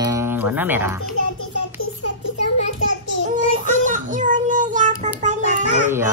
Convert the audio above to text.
Warna merah. Ini ada ya, Papa. Oh iya.